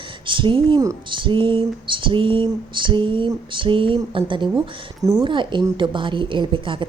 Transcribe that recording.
ಶ್ರೀಂ ಶ್ರೀಂ ಶ್ರೀಂ ಶ್ರೀಂ ಶ್ರೀಂ ಅಂತ ನೀವು 108 ಬಾರಿ ಹೇಳ್ಬೇಕಾಗತ್ತೆ.